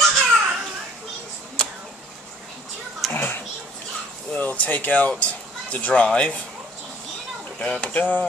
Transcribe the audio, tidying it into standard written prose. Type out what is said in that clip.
We'll take out the drive.